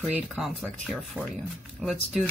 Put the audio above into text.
Create conflict here for you. Let's do